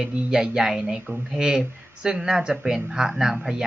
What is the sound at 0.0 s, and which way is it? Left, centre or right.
Speech, centre.